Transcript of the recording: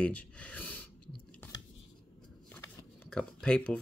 A couple papal